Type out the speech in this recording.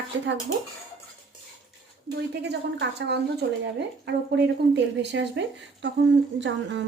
রাখতে থাকবো। দই থেকে যখন কাঁচা গন্ধ চলে যাবে আর ওপরে এরকম তেল ভেসে আসবে, তখন।